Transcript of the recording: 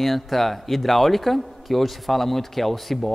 Hidráulica, que hoje se fala muito que é o CIBOL.